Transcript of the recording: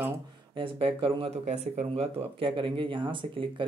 हूँ, यहाँ से बैक करूँगा तो कैसे करूँगा, तो अब क्या करेंगे, यहाँ से क्लिक करेंगे।